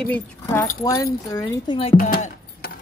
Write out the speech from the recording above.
Me crack ones or anything like that.